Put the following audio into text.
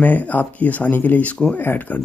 मैं आपकी आसानी के लिए इसको ऐड कर।